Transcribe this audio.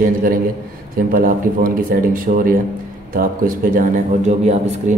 Change करेंगे। Simple आपकी phone की सेटिंग शो हो रही है तो आपको इस पर जाना है और जो भी आप स्क्रीन।